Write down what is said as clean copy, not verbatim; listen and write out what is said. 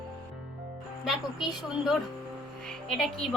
দেখো কি সুন্দর, এটা কি।